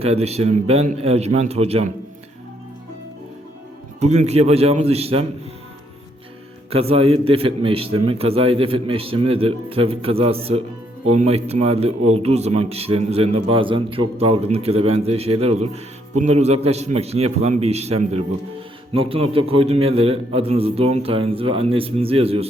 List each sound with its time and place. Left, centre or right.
0.0 s a man's voice: right
4.0 s a man's voice: right
6.7 s a man's voice: right